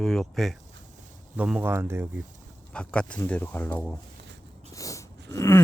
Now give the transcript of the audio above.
요 옆에 넘어가는데 여기 밭 같은 데로 가려고.